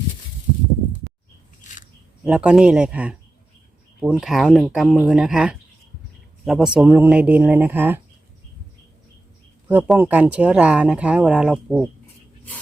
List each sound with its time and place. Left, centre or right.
1.6 s scissors: left
2.2 s speech: centre
9.6 s speech: centre